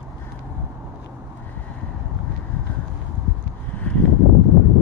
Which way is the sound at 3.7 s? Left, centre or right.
Centre.